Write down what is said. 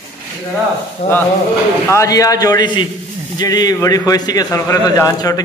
آ جی، آہ جوڑی سی جیہڑی بڑی خوش سی کہ سلفر توں جان چھٹ۔